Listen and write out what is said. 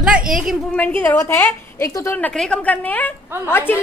मतलब एक इम्प्रूवमेंट की जरूरत है, एक तो थोड़े नखरे कम करने हैं और।